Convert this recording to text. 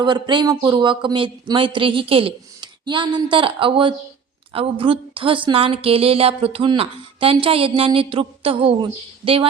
प्रेमपूर्वक मैत्रीही केली. यानंतर अवभृथ स्नान केलेल्या पृथूंना त्यांच्या यज्ञांनी तृप्त होऊन देवांनी.